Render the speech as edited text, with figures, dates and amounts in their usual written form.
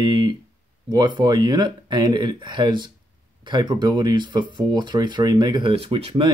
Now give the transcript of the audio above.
Wi-Fi unit, and it has capabilities for 433 megahertz, which means